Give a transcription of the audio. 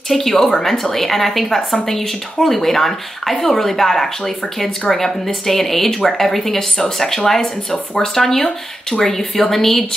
take you over mentally. And I think that's something you should totally wait on. I feel really bad actually for kids growing up in this day and age where everything is so sexualized and so forced on you to where you feel the need